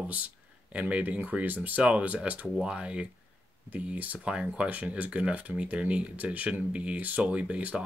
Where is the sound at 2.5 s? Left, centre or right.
Centre.